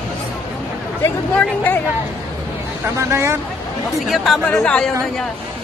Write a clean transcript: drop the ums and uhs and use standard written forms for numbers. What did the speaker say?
Say good morning, Mayor. Tama na yan. O sige, tama na, ayaw na niya.